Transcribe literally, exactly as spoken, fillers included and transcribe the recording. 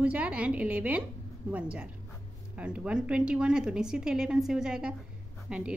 Are and eleven one are and one twenty one है तो निश्चित है इलेवन से हो जाएगा। एंड।